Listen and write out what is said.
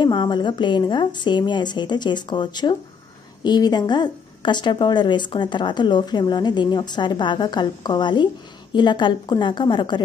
మామూలుగా ప్లెయిన్గా సేమియా వేసి అయితే చేసుకోవచ్చు. ఈ విధంగా కస్టర్డ్ పౌడర్ వేసుకున్న తర్వాత లో ఫ్లేమ్లోనే దీన్ని ఒకసారి బాగా కలుపుకోవాలి. ఇలా కలుపుకున్నాక మరొక